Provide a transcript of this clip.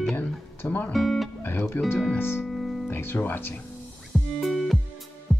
Again tomorrow. I hope you'll join us. Thanks for watching.